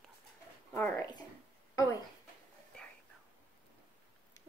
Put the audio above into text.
Alright. Oh wait. There you go.